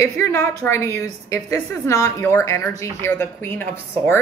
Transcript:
If you're not trying to use, if this is not your energy here, the Queen of Swords,